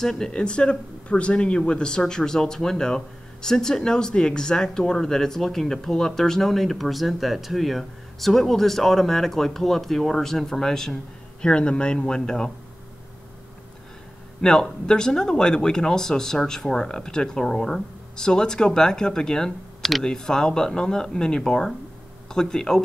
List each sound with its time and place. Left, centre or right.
0.0 s speech: centre
11.4 s a man's voice: left
14.4 s speech: centre